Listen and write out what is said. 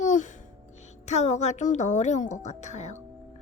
타워가 좀 더 어려운 것 같아요.